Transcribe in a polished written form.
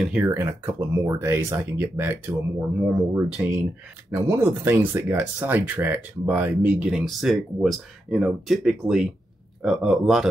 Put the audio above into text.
And here in a couple of more days, I can get back to a more normal routine. Now, one of the things that got sidetracked by me getting sick was, typically a lot